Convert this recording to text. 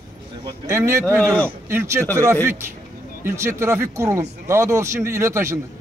Emniyet Müdürü, ilçe trafik kurulum. Daha doğrusu şimdi ile taşındı.